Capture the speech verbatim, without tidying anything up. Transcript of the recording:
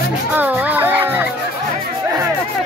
Oh.